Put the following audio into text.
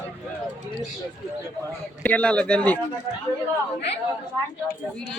వెళ్ళాలి జల్దీ.